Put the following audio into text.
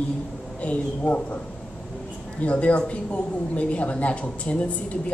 A worker. You know, there are people who maybe have a natural tendency to be